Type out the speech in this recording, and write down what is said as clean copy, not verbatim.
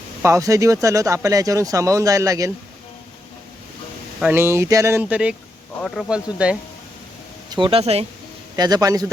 पावसाळी दिवस चालू आहेत, आपल्याला याच्यावरून सांभाळून जायला लागेल. आणि इथे आल्यानंतर एक वॉटरफॉलसुद्धा आहे, छोटासा आहे, त्याचं पाणीसुद्धा.